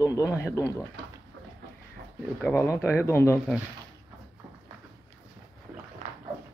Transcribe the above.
Redondona, redondona. E o cavalão tá arredondando também.